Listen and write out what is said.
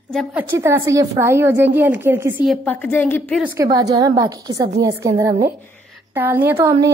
जब अच्छी तरह से ये फ्राई हो जाएंगी, हल्की हल्की सी ये पक जाएंगी, फिर उसके बाद जो है ना बाकी की सब्जियां इसके अंदर हमने डालनी है। तो हमने।